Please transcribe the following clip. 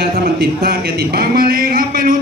ถ้ามันติดถ้าแกติด บางมาเลยครับไม่รู้